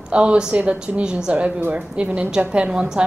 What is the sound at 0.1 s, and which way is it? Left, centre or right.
A woman's voice, right.